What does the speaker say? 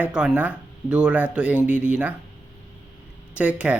ก่อนนะ ดูแลตัวเองดีๆนะ Take care.